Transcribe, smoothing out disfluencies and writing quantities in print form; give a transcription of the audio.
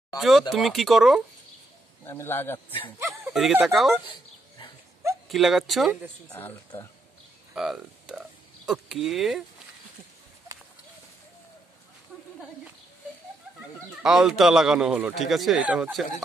তুমি কি করো? আমি লাগাচ্ছি। এদিকে তাকাও, কি লাগাচ্ছ? আলতা। আলতা, ওকে। আলতা লাগানো হলো, ঠিক আছে। এটা হচ্ছে।